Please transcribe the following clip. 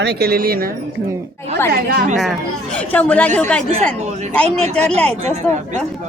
केलेली आहे ना. शंभूला घेऊ काही दिवसांनी, काही नेचर लिहायचं असतं फक्त.